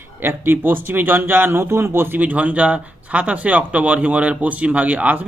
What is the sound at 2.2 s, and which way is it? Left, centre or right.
Speech, right.